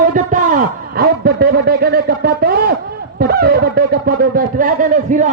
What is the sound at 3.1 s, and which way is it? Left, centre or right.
A man's voice, right.